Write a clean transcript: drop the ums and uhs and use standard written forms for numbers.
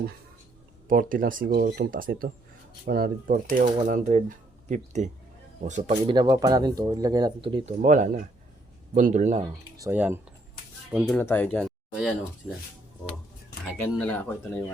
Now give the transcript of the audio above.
40 lang siguro itong taas nito. 140 o 150. O, so pag ibinaba pa natin to, ilagay natin to dito, mawala na. Bundol na. Oh. So ayan. Bundol na tayo dyan. So ayan oh, sila. Oh, ganun na lang ako. Ito na yung